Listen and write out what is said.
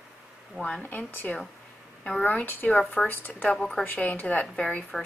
1 and 2. And we're going to do our first double crochet into that very first